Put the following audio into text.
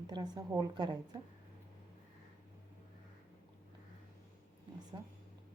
नंतर असा होल करायचा असा.